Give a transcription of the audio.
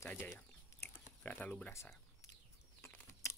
Aja ya, nggak terlalu berasa.